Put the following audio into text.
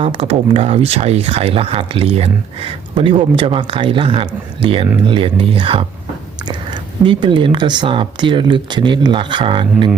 บกับผมดาวิชัยไขรหัสเหรียญ วันนี้ผมจะมาไขรหัสเหรียญเหรียญนี้ครับ นี่เป็นเหรียญกระสาบที่ระลึกชนิดราคา